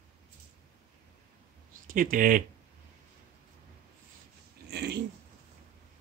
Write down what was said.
Kitty.